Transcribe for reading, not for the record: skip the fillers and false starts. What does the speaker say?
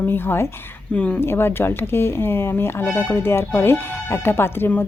হয়। এবার জলটাকে আমি আলাদা করে দেওয়ার পরে একটা পাত্রের মধ্যে।